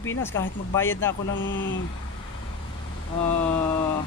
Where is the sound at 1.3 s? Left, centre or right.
Left.